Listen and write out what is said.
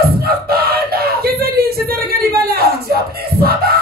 Singakubala. Ke tse dintši tse re ka di balang. Ukujabulisa.